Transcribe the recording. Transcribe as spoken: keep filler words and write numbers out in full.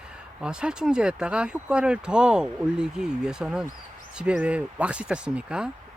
어, 살충제에다가 효과를 더 올리기 위해서는 집에 왜 왁스 있지 않습니까?